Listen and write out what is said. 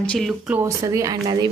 మంచి లుక్లో వస్తుంది. అండ్ అదే.